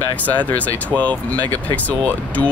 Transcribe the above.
Backside, there is a 12 megapixel dual